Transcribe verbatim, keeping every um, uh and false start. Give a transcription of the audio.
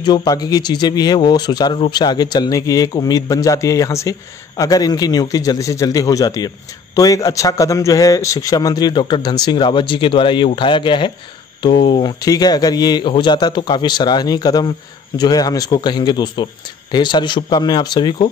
जो बाकी की चीज़ें भी है वो सुचारू रूप से आगे चलने की एक उम्मीद बन जाती है यहाँ से, अगर इनकी नियुक्ति जल्दी से जल्दी हो जाती है। तो एक अच्छा कदम जो है शिक्षा मंत्री डॉक्टर धन सिंह रावत जी के द्वारा ये उठाया गया है। तो ठीक है, अगर ये हो जाता तो काफ़ी सराहनीय कदम जो है हम इसको कहेंगे दोस्तों। ढेर सारी शुभकामनाएं आप सभी को।